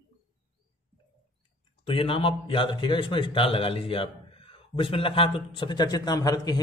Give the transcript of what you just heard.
तो ये नाम आप याद रखिएगा, इसमें स्टार लगा लीजिए आप। बिस्मिल्लाह खां तो सबसे चर्चित नाम भारत के हैं।